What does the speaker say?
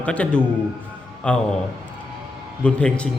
ก็จะดู บุญเพลงชิง